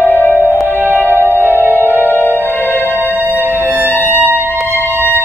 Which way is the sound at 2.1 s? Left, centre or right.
Left.